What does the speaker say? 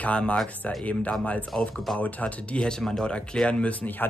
Karl Marx da eben damals aufgebaut hatte. Die hätte man dort erklären müssen. Ich hatte